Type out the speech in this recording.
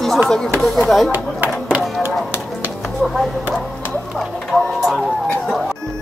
चिसो छ कि भित्र के छ है?